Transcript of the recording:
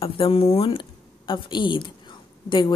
Of the moon of Eid. They